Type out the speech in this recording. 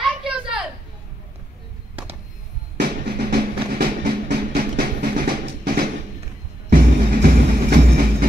Thank you, sir.